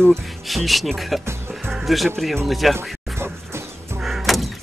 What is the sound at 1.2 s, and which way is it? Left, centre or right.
Music, right.